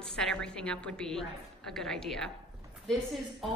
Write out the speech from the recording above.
Set everything up would be a good idea. This is all.